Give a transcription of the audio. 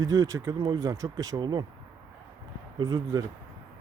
Videoyu çekiyordum o yüzden. Çok yaşa oğlum. Özür dilerim.